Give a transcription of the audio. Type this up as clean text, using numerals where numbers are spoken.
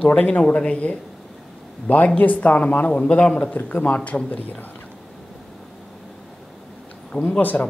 தொடங்கின உடனேயே பாக்கியஸ்தானமான 9ஆம் இடத்திற்கு மாற்றம் பெறுகிறார். ரொம்ப சிறப்பு.